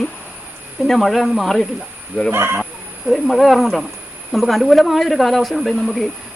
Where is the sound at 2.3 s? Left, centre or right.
Right.